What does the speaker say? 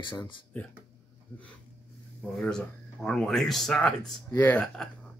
Makes sense. Yeah. Well, there's an arm on each side. Yeah.